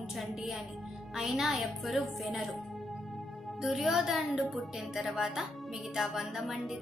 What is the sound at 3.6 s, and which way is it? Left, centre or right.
A woman's voice, centre.